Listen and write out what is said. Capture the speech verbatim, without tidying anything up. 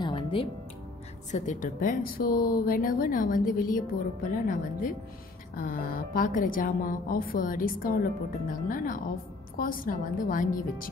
நான் வந்து சேர்த்துட்ருப்பேன். So whenever நான் வந்து வெளியே போகிறப்பெல்லாம் நான் வந்து பார்க்குற ஜாமான் ஆஃபர் டிஸ்கவுண்டில் போட்டிருந்தாங்கன்னா நான் ஆஃப்கோர்ஸ் நான் வந்து வாங்கி வச்சு.